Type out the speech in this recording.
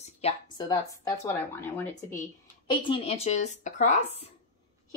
Yeah, so that's what I want. I want it to be 18 inches across.